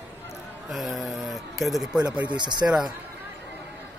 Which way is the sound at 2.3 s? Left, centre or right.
Right.